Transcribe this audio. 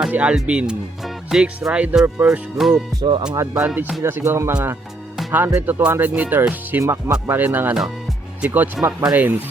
Si Alvin. 6 rider first group. So ang advantage nila siguro mga 100 to 200 meters. Si Mac Mac pa rin ang ano. Si Coach Mac pa rin.